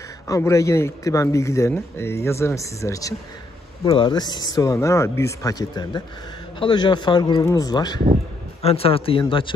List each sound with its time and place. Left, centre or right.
0.3 s a man's voice: centre